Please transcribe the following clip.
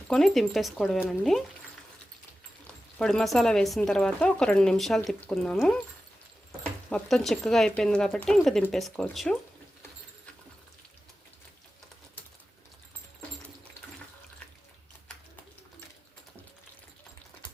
కొని దింపేసుకోవడమేనండి. పొడి మసాలా వేసిన తర్వాత ఒక 2 నిమిషాలు తిప్పుకుందాము. మొత్తం చిక్కగా అయిపోయింది కాబట్టి ఇంకా దింపేసుకోవచ్చు.